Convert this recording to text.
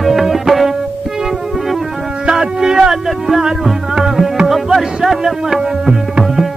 ساقیه له ګارو نه خبر شه د مجنون.